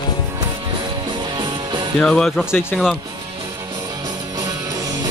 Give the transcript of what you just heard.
Do you know the words, Roxy? Sing along.